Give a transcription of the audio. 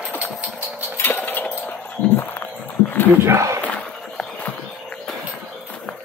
Good job.